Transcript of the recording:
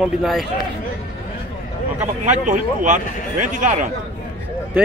Combinar aí. Acaba com mais de 2 litros de vende e garante.